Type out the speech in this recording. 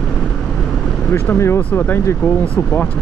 Luiz Tamiosso até indicou um suporte.